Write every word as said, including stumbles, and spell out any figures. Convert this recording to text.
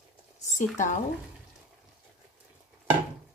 Sitaw.